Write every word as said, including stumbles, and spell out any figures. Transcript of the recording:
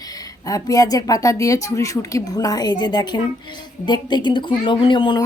পেঁয়াজের পাতা দিয়ে ছুরি শুটকি ভুনা, এই যে দেখেন, দেখতে কিন্তু খুব লোভনীয় মনে।